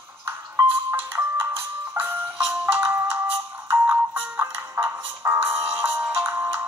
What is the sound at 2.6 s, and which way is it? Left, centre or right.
Ringtone, right.